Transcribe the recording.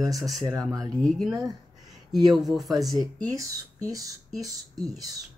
Será maligna e eu vou fazer isso, isso, isso e isso.